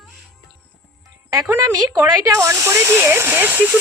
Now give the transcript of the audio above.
এখন আমি কড়াইটা অন করে দিয়ে বেশ কিছু